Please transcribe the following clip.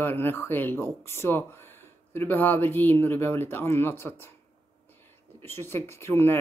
Göra den själv också. Så du behöver gin och du behöver lite annat, så att 26 kronor.